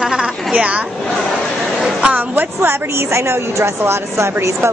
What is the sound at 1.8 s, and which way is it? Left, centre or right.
Speech, centre.